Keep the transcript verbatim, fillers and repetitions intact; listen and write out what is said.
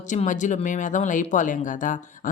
వచ్చి మధ్యలో మేము ఎదవలు అయిపోలేం కదా.